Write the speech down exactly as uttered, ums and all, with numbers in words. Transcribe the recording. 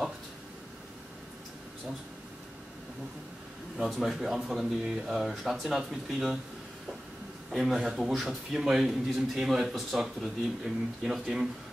Sonst? Genau, zum Beispiel Anfragen an die äh, Stadtsenatsmitglieder. Eben der Herr Dobusch hat viermal in diesem Thema etwas gesagt oder die eben je nachdem.